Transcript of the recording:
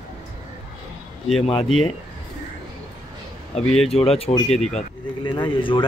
ये मादी है। अभी ये जोड़ा छोड़ के दिखा, ये देख लेना, ये जोड़ा।